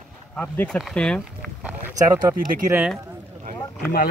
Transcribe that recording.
आप देख सकते हैं चारों तरफ ये देख ही रहे हैं हिमालय।